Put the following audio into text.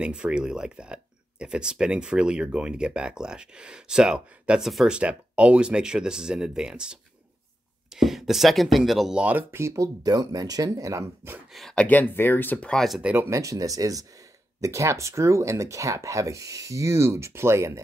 Freely like that. If it's spinning freely, you're going to get backlash. So that's the first step. Always make sure this is in advance. The second thing that a lot of people don't mention, and I'm, again, very surprised that they don't mention this, is the cap screw and the cap have a huge play in this.